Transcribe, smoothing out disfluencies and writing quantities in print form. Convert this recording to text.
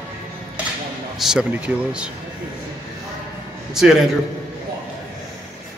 70 kilos. Let's see it, Andrew.